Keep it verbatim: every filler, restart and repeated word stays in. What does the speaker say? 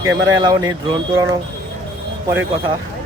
Camera allow নেই, drone তোলানো পরের কথা।